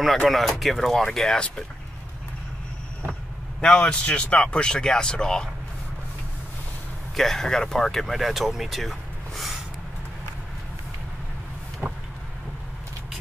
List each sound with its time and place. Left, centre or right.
0.0 s speech: centre
3.6 s speech: centre
7.2 s speech: centre
11.8 s vehicle: right